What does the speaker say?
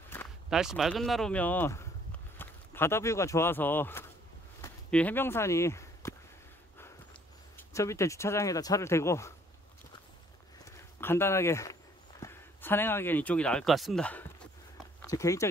날씨 맑은 날 오면 바다 view가 좋아서 이 해명산이 저 밑에 주차장에다 차를 대고 간단하게 산행하기엔 이쪽이 나을 것 같습니다. 제 개인적.